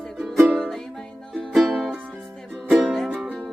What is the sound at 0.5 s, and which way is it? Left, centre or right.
Music, centre.